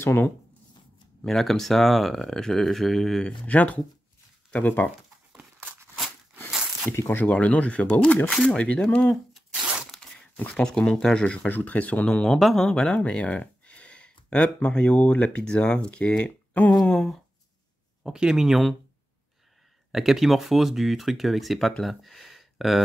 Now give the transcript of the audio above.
Son nom. Mais là, comme ça, j'ai un trou. Ça veut pas. Et puis quand je vais voir le nom, je fais, bah oui, bien sûr, évidemment. Donc je pense qu'au montage, je rajouterai son nom en bas, hein, voilà, mais... Hop, Mario, de la pizza, ok. Oh, oh, qu'il est mignon. La capimorphose du truc avec ses pattes, là.